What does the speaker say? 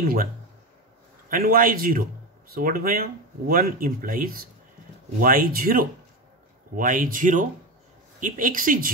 1 and y 0. So what we have? 1 implies y 0, y 0 if x is.